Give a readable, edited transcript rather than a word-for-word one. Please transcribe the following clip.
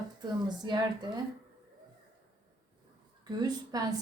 Yaptığımız yerde göğüs.